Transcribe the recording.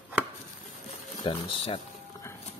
Dan set.